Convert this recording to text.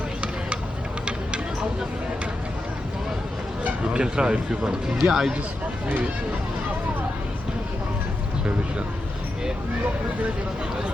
You can try if you want. Yeah, I just maybe. Şöyle.